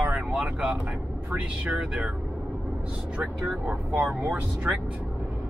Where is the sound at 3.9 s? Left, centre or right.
Right.